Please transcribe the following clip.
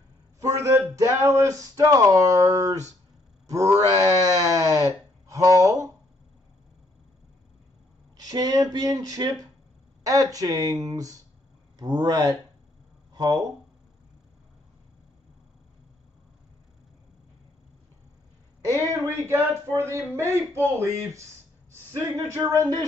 For the Dallas Stars, Brett Hull. Championship Etchings, Brett Hull. And we got for the Maple Leafs, signature rendition.